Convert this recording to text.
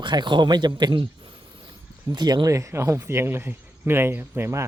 ขายคอไม่จำเป็น ผมเถียงเลย เอาเถียงเลย เหนื่อยครับเหนื่อยมาก